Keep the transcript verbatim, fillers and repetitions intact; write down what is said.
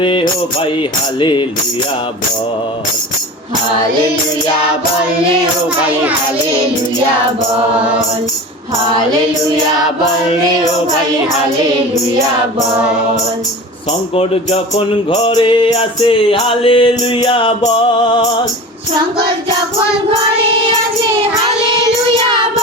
রে ও ভাই হালেলুয়া বল। হালেলুয়া বল রে ও ভাই হালেলুয়া বল। হালেলুয়া বল রে ও ভাই হালেলুয়া বল। সংকট যখন ঘরে আসে হালেলুয়া বল। সংকট যখন ঘরে আসে হালেলুয়া।